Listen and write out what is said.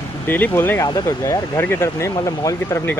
Daily बोलने की आदत हो गया यार, घर की तरफ नहीं मतलब मॉल की तरफ निकल।